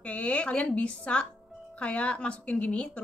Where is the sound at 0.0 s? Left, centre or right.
Centre.